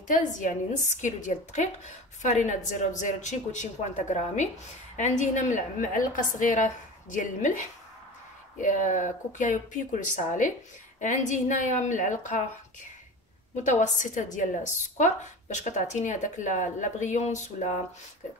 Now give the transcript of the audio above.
ممتاز، يعني نص كيلو ديال الدقيق، farina 00 550 grammi. عندي هنا معلقه صغيرة ديال الملح، cucchiaio piccolo sale. عندي هنايا ملعقة متوسطه ديال السكر باش كتعطيني هذاك la brillance ولا.